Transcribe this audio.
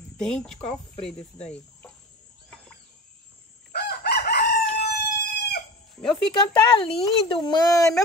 Idêntico ao Alfredo esse daí. Meu ficante tá lindo, mãe. Meu